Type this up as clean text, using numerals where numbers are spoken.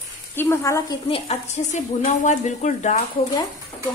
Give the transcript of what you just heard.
कि मसाला कितने अच्छे से भुना हुआ है, बिल्कुल डार्क हो गया। तो।